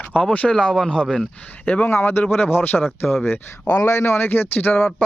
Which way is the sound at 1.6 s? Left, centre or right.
Left.